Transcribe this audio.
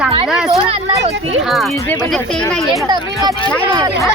चांगलं असं. आणणार होती. हा, म्हणजे ते नाही. एक डबीमध्ये. नाही, नाही.